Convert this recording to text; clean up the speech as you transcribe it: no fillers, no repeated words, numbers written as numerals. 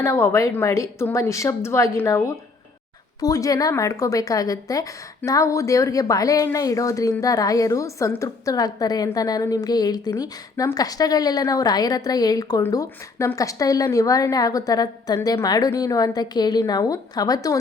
ನಾವು ಅವಾಯ್ಡ್ ಮಾಡಿ ತುಂಬ ನಿಶಬ್ದವಾಗಿ ನಾವು ಪೂಜೆನ ಮಾಡ್ಕೋಬೇಕಾಗತ್ತೆ. ನಾವು ದೇವ್ರಿಗೆ ಬಾಳೆಹಣ್ಣ ಇಡೋದ್ರಿಂದ ರಾಯರು ಸಂತೃಪ್ತರಾಗ್ತಾರೆ ಅಂತ ನಾನು ನಿಮಗೆ ಹೇಳ್ತೀನಿ. ನಮ್ಮ ಕಷ್ಟಗಳೆಲ್ಲ ನಾವು ರಾಯರ ಹತ್ರ ಹೇಳ್ಕೊಂಡು ನಮ್ಮ ಕಷ್ಟ ಎಲ್ಲ ನಿವಾರಣೆ ಆಗೋ ಥರ ತಂದೆ ಮಾಡು ನೀನು ಅಂತ ಕೇಳಿ ನಾವು ಅವತ್ತು.